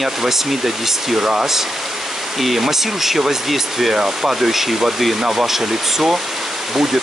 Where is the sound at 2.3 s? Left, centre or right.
Centre.